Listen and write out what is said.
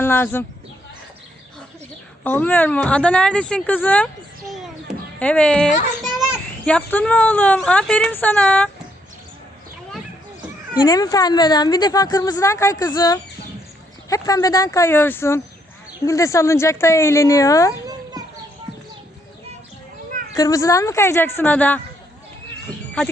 Lazım. Olmuyor mu? Ada neredesin kızım? Evet. Yaptın mı oğlum? Aferin sana. Yine mi pembeden? Bir defa kırmızıdan kay kızım. Hep pembeden kayıyorsun. Gül de salıncakta eğleniyor. Kırmızıdan mı kayacaksın Ada? Hadi.